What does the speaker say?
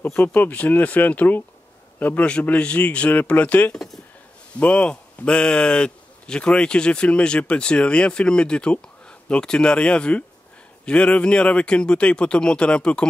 Hop, hop, hop, je n'ai fait un trou. La branche de Belgique, je l'ai plantée. Bon, ben, je croyais que j'ai filmé, j'ai rien filmé du tout. Donc tu n'as rien vu. Je vais revenir avec une bouteille pour te montrer un peu comment.